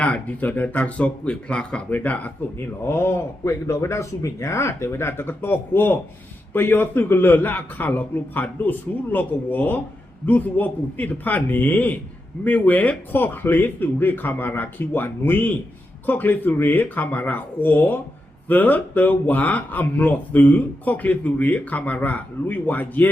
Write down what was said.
ဒ်သိးဒီးတၢ်ကစီၣ်ကွဲးဖျါဃာ်ဝဲဒၣ်အသိးန့ၣ်လီၤ. ကွဲးကဒီးဝဲဒၣ်ဆူမဲာ်ညါ တဲဝဲဒၣ်တကတီၢ်ဃီ ပယီၤသုးကလၢၤလၢအခးလီၤကျိဖးဒိၣ်ဆူလီၢ်ကဝီၤ ဒူသဝီပူၤသ့ၣ်တဖၣ်န့ၣ် မ့ၢ်ဝဲခီၣ်ချ့သုးရ့ၣ် ခမရ 207, ခီၣ်ချ့သုးရ့ၣ် ခမရ 8 310 အမျိာ်သုး, ခီၣ်ချ့သုးရ့ၣ် ခမရ 405